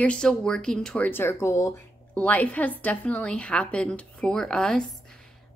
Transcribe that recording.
We're still working towards our goal. Life has definitely happened for us.